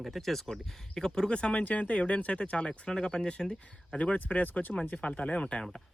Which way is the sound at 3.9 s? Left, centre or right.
Left.